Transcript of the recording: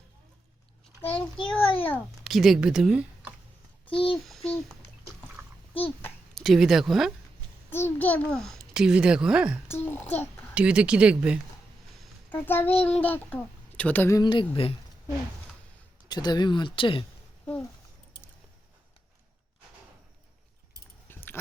কি হলো? কি দেখবে তুমি? টিপ টিপ টিপ। টিভি দেখো, হ্যাঁ। টিপ দেবো। টিভি দেখো, হ্যাঁ। টিপ দেখবো। টিভিতে কি দেখবে? তোতা ভীম দেখবো। ছোটা ভীম দেখবে? ছোটা ভীম হচ্ছে? হুম।